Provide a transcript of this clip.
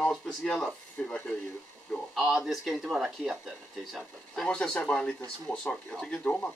Ha speciella fyrverkerier då? Ja, det ska inte vara raketer till exempel. Sen måste jag säga bara en liten småsak. Jag tycker inte om att